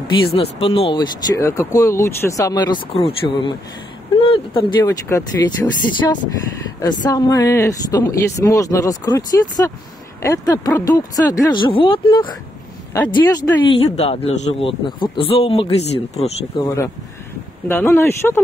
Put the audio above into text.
Бизнес по новой, какой лучше, самый раскручиваемый? Ну, там девочка ответила, сейчас самое, что есть, можно раскрутиться, это продукция для животных, одежда и еда для животных. Вот зоомагазин, проще говоря. Да, но она еще там.